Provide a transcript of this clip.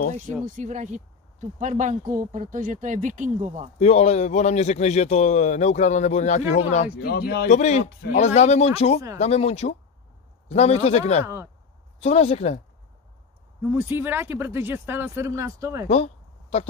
Ještě musí vrátit tu parbanku, protože to je vikingová. Jo, ale ona mě řekne, že to neukradla nebo nějaký hovna. Dobrý, ale známe Monču? Známe Monču? Známe, co řekne? Co ona řekne? No musí vrátit, protože stála 17 stovek. No, tak to.